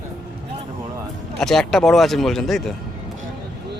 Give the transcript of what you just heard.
আচ্ছা, একটা বড় আছেন বলছেন, তাই তো?